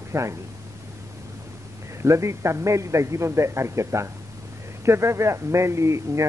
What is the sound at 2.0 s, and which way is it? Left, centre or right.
Speech, right.